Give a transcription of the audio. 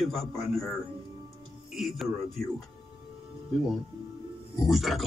Give up on her, either of you. We won't. What was that?